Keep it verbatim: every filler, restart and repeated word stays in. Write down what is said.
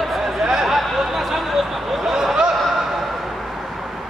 Gel. Bozma sen de bozma. Bozma.